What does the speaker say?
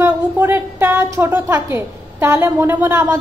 উপরেরটা ছোট থাকে, তাহলে মনে মনে আমাদের।